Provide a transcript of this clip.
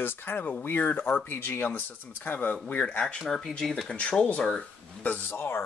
Is kind of a weird RPG on the system. It's kind of a weird action RPG. The controls are bizarre.